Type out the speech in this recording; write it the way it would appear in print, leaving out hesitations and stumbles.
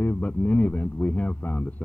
But in any event, we have found a